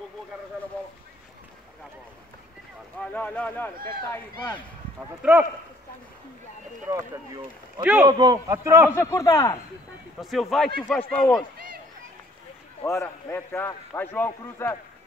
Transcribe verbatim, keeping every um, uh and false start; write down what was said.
Vou agarrar já na bola. Olha, olha, olha, olha, o que é que está aí, mano? Faz a troca. A troca, Diogo. Diogo, a troca. Vamos acordar. Então se ele vai, tu vais para onde? Bora, mete já. Vai, João, cruza.